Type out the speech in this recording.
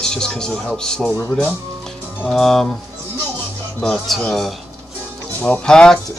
Just because it helps slow river down. But well packed.